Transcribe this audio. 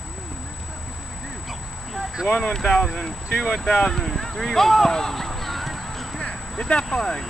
1 1,000, 2 1,000, 3 1,000. Get that flag.